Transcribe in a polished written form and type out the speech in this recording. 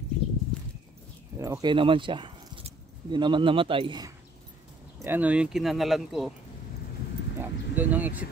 Pero okay naman siya. Hindi naman namatay. Ayan o, yung kinanalan ko. Yan, doon yung exit.